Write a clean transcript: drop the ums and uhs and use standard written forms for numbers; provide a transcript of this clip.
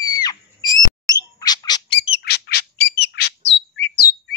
(no speech)